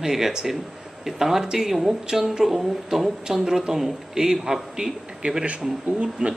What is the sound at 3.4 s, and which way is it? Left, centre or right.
Speech, right.